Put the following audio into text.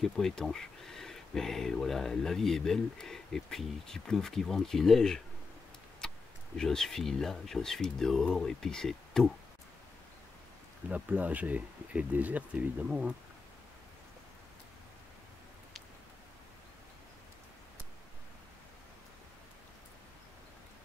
Qui est pas étanche. Mais voilà, la vie est belle, et puis qu'il pleuve, qu'il vente, qu'il neige, je suis là, je suis dehors, et puis c'est tout. La plage est déserte, évidemment, hein.